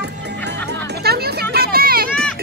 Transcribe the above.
Ito music natin.